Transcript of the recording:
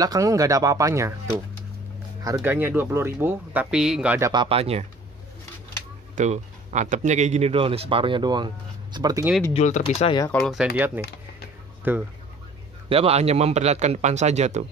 Belakangnya nggak ada apa-apanya tuh. Harganya 20.000 tapi nggak ada apa-apanya. Tuh, atapnya kayak gini doang nih, separuhnya doang. Seperti ini dijual terpisah ya kalau saya lihat nih. Tuh. Dia hanya memperlihatkan depan saja tuh.